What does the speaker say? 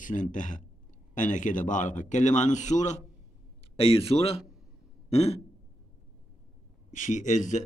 انتهى. أنا كده بعرف أتكلم عن الصورة، أي صورة، ها؟ She is.